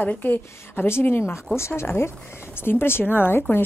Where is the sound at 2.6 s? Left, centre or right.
Left.